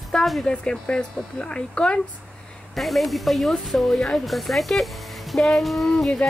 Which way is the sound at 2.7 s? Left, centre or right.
Centre.